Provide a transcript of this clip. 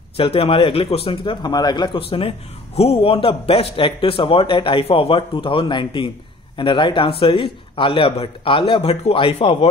चलते हैं हमारे अगले क्वेश्चन की तरफ। हमारा अगला क्वेश्चन है, who won the best actress award at IIFA award 2019? And the right answer is Alia Bhatt. Alia Bhatt को आईफा अवार्ड।